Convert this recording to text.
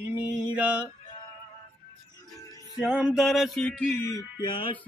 मीरा श्याम दरस की प्यास।